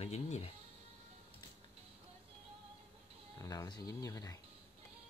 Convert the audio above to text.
Nó dính gì nè, lần đầu nó sẽ dính như thế này.